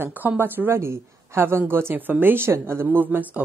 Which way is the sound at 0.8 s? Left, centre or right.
Right.